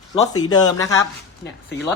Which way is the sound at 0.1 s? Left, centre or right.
Centre.